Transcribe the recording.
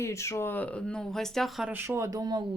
Що, ну, в гостях хорошо, а дома лучше.